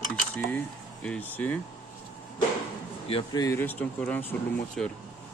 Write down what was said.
Ici et ici. Et après, il reste encore un sur le moteur.